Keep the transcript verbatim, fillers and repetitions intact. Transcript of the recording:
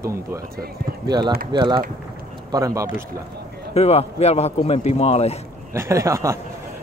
Tuntuu, että se, että vielä, vielä parempaa pystytään. Hyvä, vielä vähän kummempia maaleja.